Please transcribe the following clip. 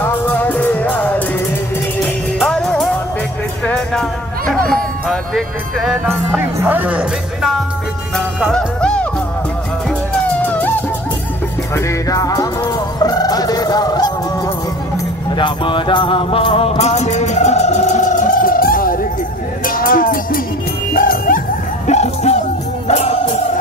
Hare Hare. Hare Krishna, Hare Krishna, Krishna Krishna, Hare Hare Rama, Hare Rama, Rama Rama, Hare Hare Krishna.